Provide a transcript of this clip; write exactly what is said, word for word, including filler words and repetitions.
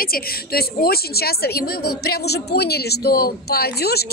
То есть очень часто, и мы вот прям уже поняли, что по одежке.